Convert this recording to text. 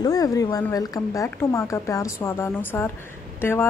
Hello everyone, welcome back to माँ का प्यार स्वादानुसार। त्यौहार।